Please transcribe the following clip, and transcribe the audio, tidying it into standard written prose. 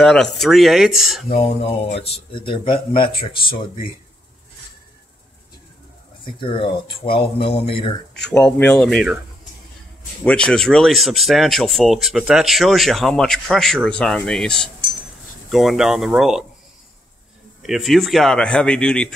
That a 3/8? No, they're metrics, so it'd be, I think they're a 12 millimeter. 12 millimeter, which is really substantial, folks, but that shows you how much pressure is on these going down the road. If you've got a heavy duty